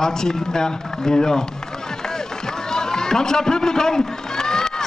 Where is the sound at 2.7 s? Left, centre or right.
Left.